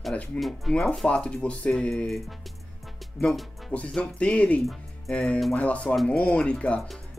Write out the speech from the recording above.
Cara, tipo, não é o fato de vocês não terem uma relação harmônica.